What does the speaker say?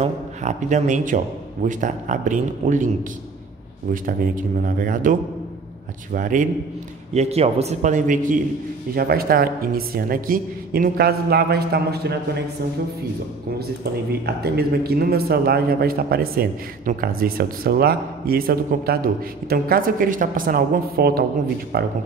Então, rapidamente, ó, vou estar abrindo o link. Vou estar vindo aqui no meu navegador, ativar ele. E aqui, ó, vocês podem ver que ele já vai estar iniciando aqui. E no caso lá vai estar mostrando a conexão que eu fiz, ó. Como vocês podem ver, até mesmo aqui no meu celular já vai estar aparecendo. No caso, esse é o do celular e esse é o do computador. Então, caso eu queira estar passando alguma foto, algum vídeo para o computador,